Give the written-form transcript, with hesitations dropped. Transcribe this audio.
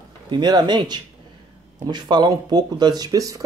Primeiramente, vamos falar um pouco das especificações.